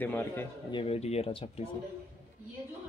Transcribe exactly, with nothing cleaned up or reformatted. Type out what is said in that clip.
मार के ये ये रहा छपरी से।